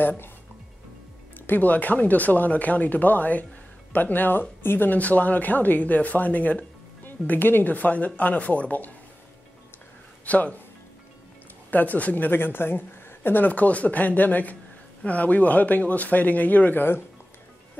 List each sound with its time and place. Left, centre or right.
1.5 s speech: left
10.2 s speech: left
11.7 s speech: left
12.3 s speech: left
13.5 s speech: left